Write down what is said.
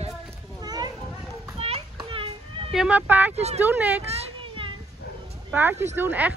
Ja, maar paardjes doen niks. Paardjes doen echt.